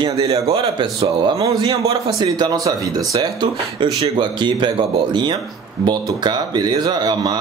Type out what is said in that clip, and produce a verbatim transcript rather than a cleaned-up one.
Dele agora, pessoal, a mãozinha, bora facilitar a nossa vida, certo? Eu chego aqui, pego a bolinha, boto cá, beleza? Amarro.